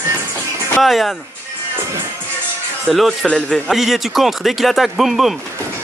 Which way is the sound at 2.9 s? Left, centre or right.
Centre.